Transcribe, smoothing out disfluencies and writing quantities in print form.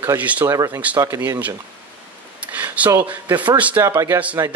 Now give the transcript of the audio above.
Because you still have everything stuck in the engine. So the first step, I guess, and I